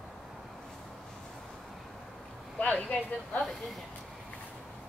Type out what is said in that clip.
Wow, you guys didn't love it, did you?